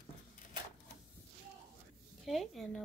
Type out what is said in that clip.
Okay, and